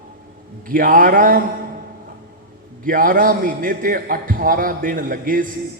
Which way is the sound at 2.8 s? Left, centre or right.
Right.